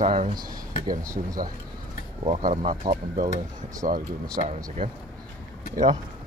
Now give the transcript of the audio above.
Sirens again. As soon as I walk out of my apartment building, it started doing the sirens again. You know,